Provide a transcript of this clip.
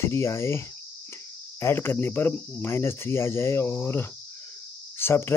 3 आए, ऐड करने पर -3 आ जाए और सब्ट्रैक्ट।